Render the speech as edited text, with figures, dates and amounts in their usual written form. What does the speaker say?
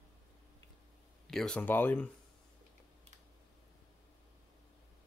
Give it some volume.